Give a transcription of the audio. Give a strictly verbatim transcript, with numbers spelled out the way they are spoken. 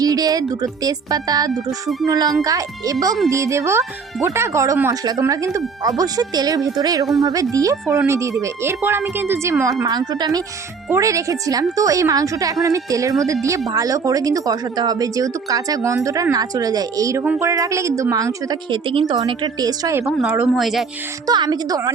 জিরে, দুটো তেজপাতা, দুটো শুকনো লঙ্কা এবং দিয়ে দেবো গোটা গরম মশলা। তোমরা কিন্তু অবশ্যই তেলের ভেতরে এরকমভাবে দিয়ে ফোড়নে দিয়ে দেবে। এরপর আমি কিন্তু যে মাংসটা আমি করে রেখেছিলাম, তো এই মাংসটা এখন আমি তেলের মধ্যে দিয়ে ভালো করে কিন্তু কষাতে হবে, যেহেতু কাঁচা গন্ধটা না চলে যায়। এইরকম করে রাখলে কিন্তু মাংসটা খেতে কিন্তু অনেকটা টেস্ট হয় এবং নরম হয়ে যায়। তো আমি কিন্তু।